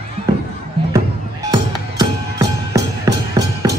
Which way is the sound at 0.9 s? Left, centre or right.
Centre.